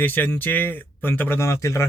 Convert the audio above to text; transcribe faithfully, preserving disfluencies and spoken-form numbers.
देशांचे पंतप्रधान असतील.